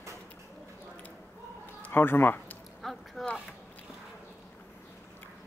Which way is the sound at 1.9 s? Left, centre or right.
Left.